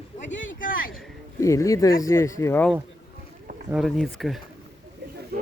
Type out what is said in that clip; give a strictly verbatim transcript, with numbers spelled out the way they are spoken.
Владимир Николаевич. И Лида здесь, и Алла Арницкая.